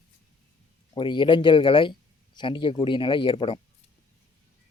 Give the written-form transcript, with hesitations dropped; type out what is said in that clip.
ஒரு இடைஞ்சல்களை சந்திக்கக்கூடிய நிலை ஏற்படும்.